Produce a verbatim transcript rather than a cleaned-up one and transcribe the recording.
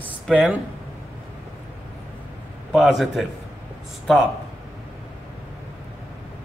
Spin positive. Stop.